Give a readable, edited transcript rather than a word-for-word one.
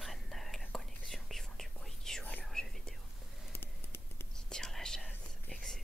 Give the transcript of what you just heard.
Prennent la connexion, qui font du bruit, qui jouent à leurs jeux vidéo, qui tirent la chasse, etc.